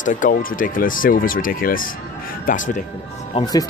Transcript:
The gold's ridiculous, silver's ridiculous. That's ridiculous. I'm 50.